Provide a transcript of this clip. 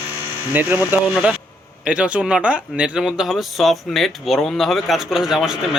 নেটের মধ্যে হবে ওড়নাটা। এটা হচ্ছে ওড়নাটা, নেটের মধ্যে হবে, সফট নেট, বড় ওড়না হবে, কাজ করা আছে জামার সাথে।